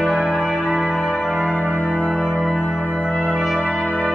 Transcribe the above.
(no speech)